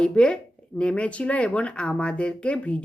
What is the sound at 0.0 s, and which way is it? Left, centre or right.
A woman's voice, left.